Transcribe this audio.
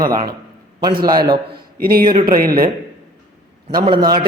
മനസ്സിലായല്ലോ? ഇനി ഈ ഒരു ട്രെയിനിൽ നമ്മൾ നാട്ടിൽ